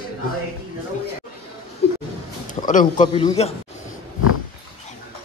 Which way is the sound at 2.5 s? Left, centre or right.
Left.